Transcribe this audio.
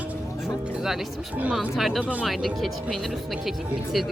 Çok güzelleştirmiş. Bir mantarda da vardı keçi peynir üstüne kekik bitirdik.